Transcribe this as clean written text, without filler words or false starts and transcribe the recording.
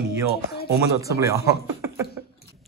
米哦，我们都吃不了。